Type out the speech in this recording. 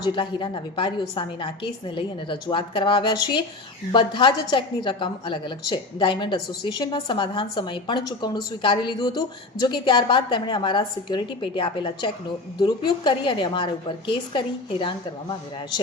જેટલા હીરાના વેપારીઓ સામેના આ કેસને લઈ અને રજૂઆત કરવા આવ્યા છીએ. બધા જ ચેકની રકમ અલગ અલગ છે. ડાયમંડ એસોસિએશનમાં સમાધાન સમયે પણ ચૂકવણું સ્વીકારી લીધું હતું. જો કે ત્યારબાદ તેમણે અમારા સિક્યોરિટી પેટે આપેલા ચેકનો દુરુપયોગ કરી અને અમારા ઉપર કેસ કરી હેરાન કરવામાં આવી રહ્યા છે.